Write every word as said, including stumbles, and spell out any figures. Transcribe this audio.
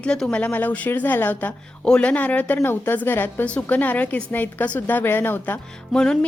तुम्हाला मला उशीर झाला होता. ओलं नारळ तर नव्हतंच घरात, पण सुकं नारळ किसण्या इतका सुद्धा वेळ नव्हता, म्हणून मी.